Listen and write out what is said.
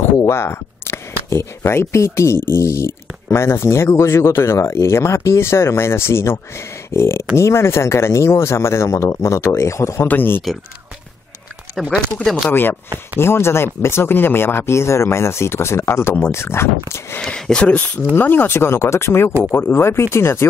方は、YPT-255 というのが、ヤマハ PSR-E の、203から253までのものと、本当に似てる。でも外国でも多分日本じゃない別の国でもヤマハ PSR-E とかそういうのあると思うんですが、それ、何が違うのか私もよくわかる、YPT のやつ。